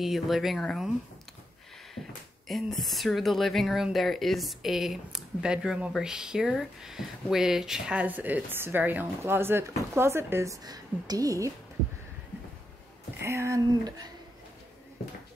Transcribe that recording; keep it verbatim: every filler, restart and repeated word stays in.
Living room. In through the living room, there is a bedroom over here, which has its very own closet. The closet is deep, and